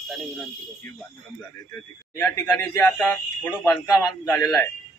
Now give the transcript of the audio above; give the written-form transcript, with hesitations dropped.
त्यांनी विनंती करतो. जे बांधकाम झाले त्या ठिकाणी. या ठिकाणी जे आता थोडं बांधकाम झालेलं आहे.